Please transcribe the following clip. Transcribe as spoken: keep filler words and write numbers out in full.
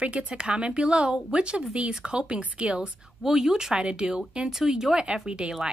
Forget to comment below which of these coping skills will you try to do into your everyday life.